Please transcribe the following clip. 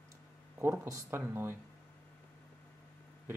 Корпус стальной.